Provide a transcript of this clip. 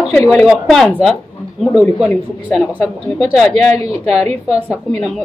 Actually wale wa kwanza muda ulikuwa ni mfupi sana, kwa sababu tumepata ajali taarifa saa 11.